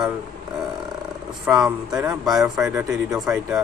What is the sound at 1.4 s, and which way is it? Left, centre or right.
Speech, centre.